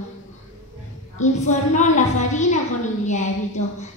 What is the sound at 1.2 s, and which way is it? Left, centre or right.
A child's voice, centre.